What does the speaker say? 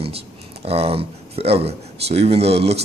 Forever. So even though it looks